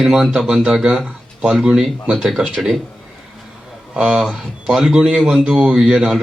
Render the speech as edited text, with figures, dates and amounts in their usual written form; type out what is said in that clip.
Cinema ಅಂತ ಬಂದಾಗ ಪಾಲ್ಗುಣಿ ಮತ್ತು ಕಸ್ಟಡಿ. ಪಾಲ್ಗುಣಿ ಒಂದು ಏನು.